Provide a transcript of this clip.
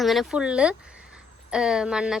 അങ്ങനെ ഫുള്ള് മണ്ണൊക്കെ.